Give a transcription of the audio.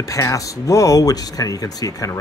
Pass low, which is kind of, you can see it kind of